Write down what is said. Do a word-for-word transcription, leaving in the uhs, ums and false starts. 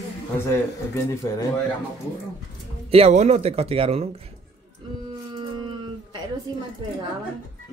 Entonces es bien diferente. ¿Y a vos no te castigaron nunca? Mm, pero sí me pegaban.